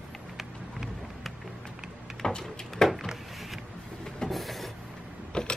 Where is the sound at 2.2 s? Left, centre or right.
Centre.